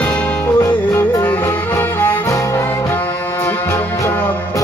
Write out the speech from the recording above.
飞。